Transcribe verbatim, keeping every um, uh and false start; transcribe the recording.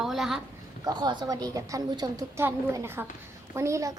เอาละครับ ก็ขอสวัสดีกับท่านผู้ชมทุกท่านด้วยนะครับ วันนี้เรา